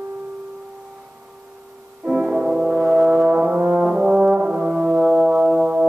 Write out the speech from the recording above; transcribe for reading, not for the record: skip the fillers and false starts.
(no speech)